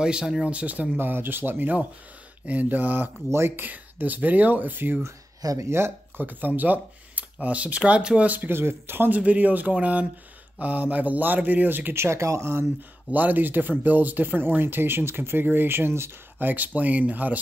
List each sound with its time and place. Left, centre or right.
0.0 s speech: centre
0.5 s speech: right
0.9 s speech: right
3.3 s speech: right
3.5 s speech: right
5.6 s speech: right
6.2 s speech: right
8.5 s speech: right
9.2 s speech: right
11.9 s speech: right
13.1 s speech: right
16.3 s speech: right